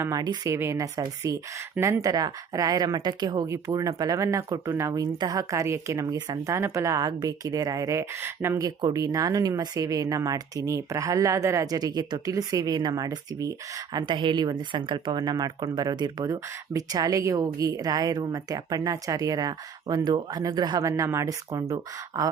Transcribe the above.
ಮಾಡಿ ಸೇವೆಯನ್ನು ಸಲ್ಲಿಸಿ, ನಂತರ ರಾಯರ ಮಠಕ್ಕೆ ಹೋಗಿ ಪೂರ್ಣ ಫಲವನ್ನು ಕೊಟ್ಟು, ನಾವು ಇಂತಹ ಕಾರ್ಯಕ್ಕೆ ನಮಗೆ ಸಂತಾನ ಫಲ ಆಗಬೇಕಿದೆ ರಾಯರೇ, ನಮಗೆ ಕೊಡಿ, ನಾನು ನಿಮ್ಮ ಸೇವೆಯನ್ನು ಮಾಡ್ತೀನಿ, ಪ್ರಹ್ಲಾದ ರಾಜರಿಗೆ ತೊಟ್ಟಿಲು ಸೇವೆಯನ್ನು ಮಾಡಿಸ್ತೀವಿ ಅಂತ ಹೇಳಿ ಒಂದು ಸಂಕಲ್ಪವನ್ನು ಮಾಡ್ಕೊಂಡು ಬರೋದಿರ್ಬೋದು. ಬಿಚ್ಚಾಲೆಗೆ ಹೋಗಿ ರಾಯರು ಮತ್ತು ಅಪ್ಪಣ್ಣಾಚಾರ್ಯರ ಒಂದು ಅನುಗ್ರಹವನ್ನು ಮಾಡಿಸ್ಕೊಂಡು.